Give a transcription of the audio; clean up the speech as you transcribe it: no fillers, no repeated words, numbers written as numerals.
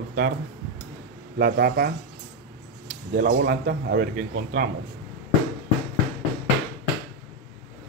Soltar la tapa de la volanta a ver qué encontramos.